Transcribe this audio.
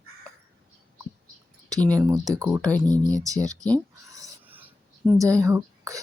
টিনের মধ্যে কৌটায় নিয়ে নিয়েছি আর কি। যাই হোক।